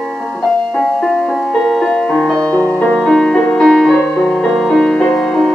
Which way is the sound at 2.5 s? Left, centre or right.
Left.